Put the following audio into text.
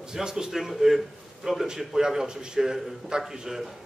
W związku z tym problem się pojawia oczywiście taki, że